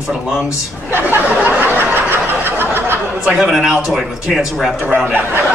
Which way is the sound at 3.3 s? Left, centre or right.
Centre.